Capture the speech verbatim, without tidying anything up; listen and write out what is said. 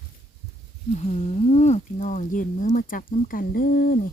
อือหือพี่น้องยื่นมือมาจับน้ำกันเด้อนี่